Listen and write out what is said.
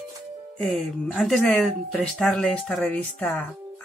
Antes de prestarle esta revista